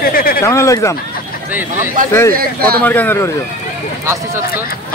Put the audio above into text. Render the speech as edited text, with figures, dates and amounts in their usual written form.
কেমন হলো এক্সাম? সেই কত মার্ক অ্যান্সার করেছো? 80-70।